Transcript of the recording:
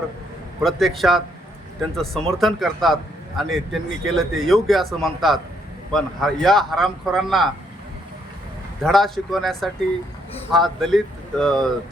प्रत्यक्षात त्यांचं समर्थन करतात आणि त्यांनी केलं ते योग्य असं म्हणतात. पण या हरामखोरांना धडा शिकवण्यासाठी हा दलित.